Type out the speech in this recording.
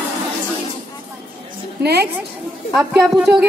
Next, आप क्या पूछोगे?